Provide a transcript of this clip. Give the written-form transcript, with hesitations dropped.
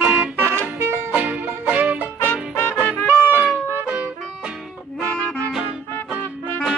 (no speech)